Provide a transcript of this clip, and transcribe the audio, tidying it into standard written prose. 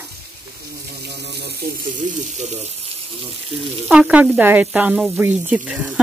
А когда это оно выйдет?